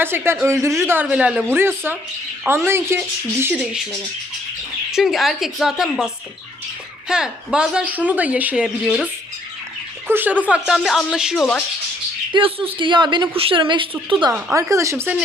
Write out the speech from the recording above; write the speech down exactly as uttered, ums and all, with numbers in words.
Gerçekten öldürücü darbelerle vuruyorsa anlayın ki dişi değişmeli. Çünkü erkek zaten baskın. He, bazen şunu da yaşayabiliyoruz. Kuşlar ufaktan bir anlaşıyorlar. Diyorsunuz ki ya benim kuşlarım eş tuttu da arkadaşım senin